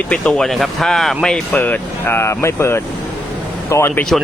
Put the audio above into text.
ไปตัวนะครับ ถ้าไม่เปิด กรไปชน